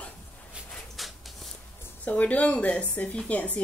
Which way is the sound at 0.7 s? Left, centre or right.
Centre.